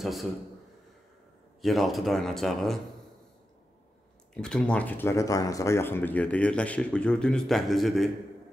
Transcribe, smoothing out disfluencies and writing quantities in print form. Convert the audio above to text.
Yeraltı dayanacağı, bütün marketlərə dayanacağa yaxın bir yerdə yerləşir. Bu gördüyünüz dəhlizidir.